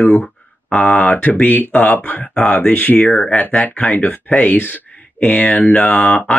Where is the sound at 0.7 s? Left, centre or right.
Left.